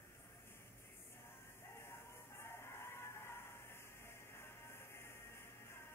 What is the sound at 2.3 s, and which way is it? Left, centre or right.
Music, left.